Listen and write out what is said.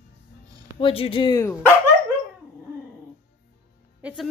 What'd you do? It's a